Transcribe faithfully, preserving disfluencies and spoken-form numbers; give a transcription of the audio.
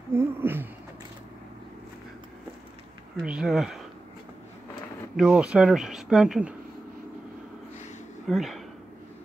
There's a dual center suspension. Right.